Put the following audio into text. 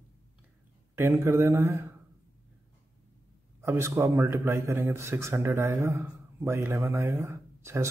10 कर देना है। अब इसको आप मल्टीप्लाई करेंगे तो 600 आएगा बाई 11 आएगा, 600।